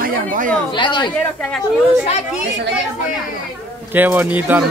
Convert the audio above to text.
Vayan, vayan. Qué bonito.